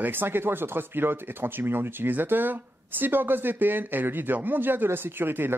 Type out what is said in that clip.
Avec 5 étoiles sur Trustpilot et 38 millions d'utilisateurs, CyberGhost VPN est le leader mondial de la sécurité et de la